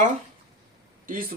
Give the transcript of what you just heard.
တံစ